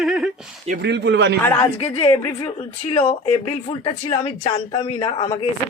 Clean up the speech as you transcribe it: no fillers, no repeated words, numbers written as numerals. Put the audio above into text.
April fool বানিয়ে। আর আজকে যে এপ্রিল ফুল ছিল, এপ্রিল ফুলটা ছিল, আমি জানতামই না। আমাকে এসে।